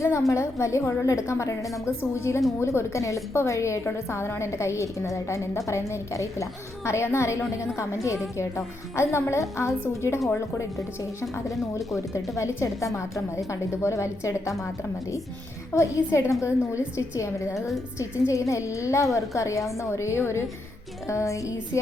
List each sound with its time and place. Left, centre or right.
0.0 s a woman's voice: left
11.5 s speech: centre
12.4 s a woman's voice: left
15.7 s a woman's voice: left
19.9 s a woman's voice: left
21.1 s a woman's voice: left